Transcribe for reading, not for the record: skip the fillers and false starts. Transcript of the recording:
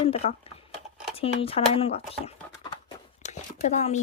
브랜드가 제일 잘하는 것 같아요. 그 다음에.